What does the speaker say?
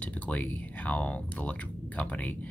Typically how the electric company